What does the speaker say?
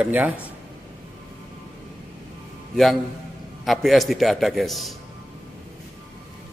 Remnya yang ABS tidak ada guys.